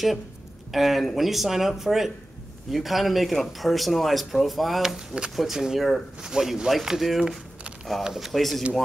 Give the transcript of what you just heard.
And when you sign up for it, you kind of make a personalized profile, which puts in what you like to do, the places you want.